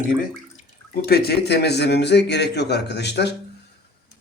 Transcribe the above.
Gibi bu peteği temizlememize gerek yok arkadaşlar.